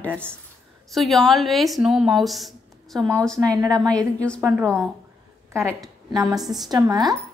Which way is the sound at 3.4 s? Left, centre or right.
Centre.